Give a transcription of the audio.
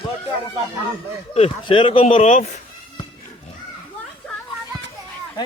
সেরকম বরফ।